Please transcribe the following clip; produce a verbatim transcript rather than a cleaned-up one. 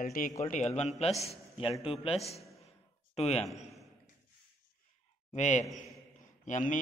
L T equal to L one plus L two plus two M, where M.